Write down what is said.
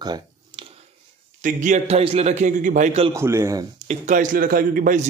है। तिग्गी अट्ठा इसलिए रखे हैं क्योंकि भाई कल खुले हैं। इक्का इसलिए रखा है क्योंकि भाई।